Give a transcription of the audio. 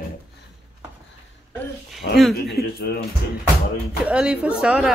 Too early for soda.